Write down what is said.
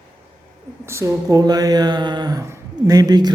So kulay navy.